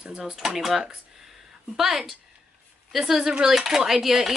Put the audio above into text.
Since it was 20 bucks. But this is a really cool idea.